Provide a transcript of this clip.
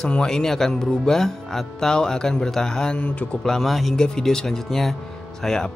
Semua ini akan berubah atau akan bertahan cukup lama hingga video selanjutnya saya upload.